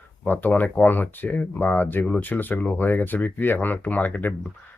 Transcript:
বর্তমানে কম হচ্ছে, বা যেগুলো ছিল সেগুলো হয়ে গেছে বিক্রি। এখন একটু মার্কেটে।